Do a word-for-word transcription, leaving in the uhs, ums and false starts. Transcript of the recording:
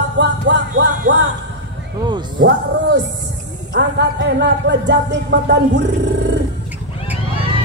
Wa wa wa wa. Rus. Wa Rus. Angkat enak, lezat, nikmat dan gur.